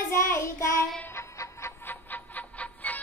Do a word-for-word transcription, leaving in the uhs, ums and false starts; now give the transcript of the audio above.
जाईल काय?